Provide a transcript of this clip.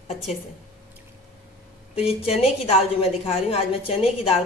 अच्छे से। तो ये चने की दाल जो मैं दिखा रही हूँ, आज मैं चने की दाल।